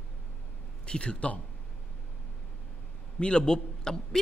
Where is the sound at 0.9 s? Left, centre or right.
Left.